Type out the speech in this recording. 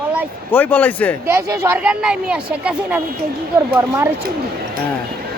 কই পলাইছে? দেশে সরকার নাই মিয়া, শেখ হাসিনা দিতে কি করবো আর মারে চুরি। হ্যাঁ।